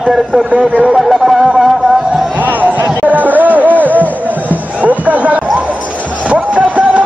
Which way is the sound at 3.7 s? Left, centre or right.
Left.